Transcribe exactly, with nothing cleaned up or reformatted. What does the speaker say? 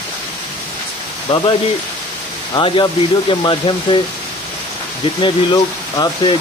बाबा जी, आज आप वीडियो के माध्यम से जितने भी लोग आपसे।